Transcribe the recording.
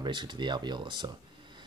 Basically to the alveolus. So.